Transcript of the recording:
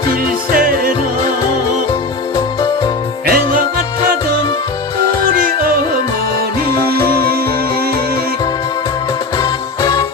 질세라 배가 타던 우리 어머니.